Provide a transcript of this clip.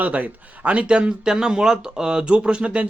आहेत आणि त्यांना मुळात जो प्रश्न त्यांच्या